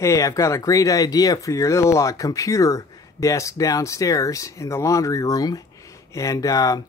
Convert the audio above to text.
Hey, I've got a great idea for your little computer desk downstairs in the laundry room. And